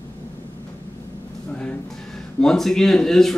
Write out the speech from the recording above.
Okay. Once again, Israel.